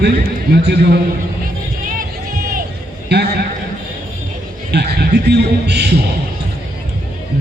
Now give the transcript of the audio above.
ম্যাচের রং 1-1। দ্বিতীয় শট।